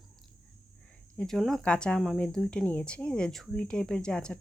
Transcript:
এর জন্য কাঁচা আম আমি দুইটা নিয়েছি। যে ঝুড়ি টাইপের যে আচার।